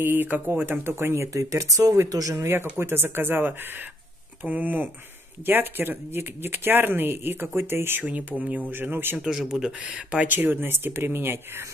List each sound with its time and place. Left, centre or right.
0.0 s speech: right
2.8 s speech: right
9.2 s speech: centre
10.2 s speech: right